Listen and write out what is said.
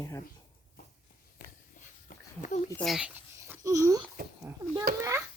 ครับ พี่ต่อ อือหือ ดึงนะ